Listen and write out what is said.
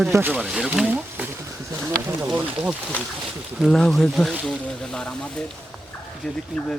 আল্লাহু আকবার। দৌড় হয়ে গেল। আর আমাদের যেদিক নিবে।